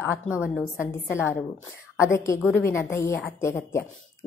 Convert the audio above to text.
ಆತ್ಮವನ್ನು ಸಂಧಿಸಲಾರವು. ಅದಕ್ಕೆ ಗುರುವಿನ ದಯೆ ಅತ್ಯಗತ್ಯ.